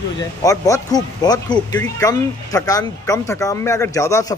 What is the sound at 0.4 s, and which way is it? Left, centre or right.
Speech, centre.